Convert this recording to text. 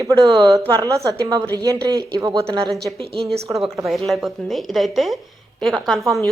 ఇప్పుడు త్వరలో సత్యంబాబు రీఎంట్రీ ఇవ్వబోతున్నారని చెప్పి ఈ న్యూస్ కూడా ఒకటి వైరల్ అయిపోతుంది. ఇదైతే కన్ఫర్మ్ న్యూస్.